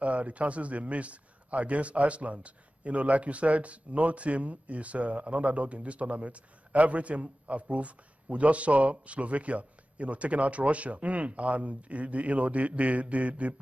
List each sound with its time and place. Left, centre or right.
0.0 s speech: right